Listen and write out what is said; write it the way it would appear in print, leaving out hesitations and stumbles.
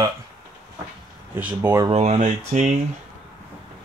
Up? It's your boy Roland 18.